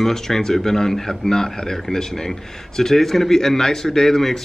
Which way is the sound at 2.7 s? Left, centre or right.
Centre.